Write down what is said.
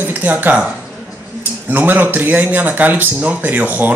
Διαδικτυακά. Νούμερο 3 είναι η ανακάλυψη νέων περιοχών.